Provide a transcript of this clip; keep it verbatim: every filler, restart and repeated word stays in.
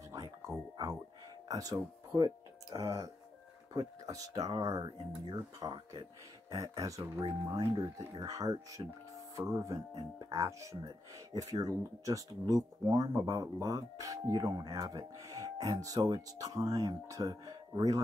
Light go out. Uh, so put, uh, put a star in your pocket as a reminder that your heart should be fervent and passionate. If you're just lukewarm about love, you don't have it. And so it's time to realize.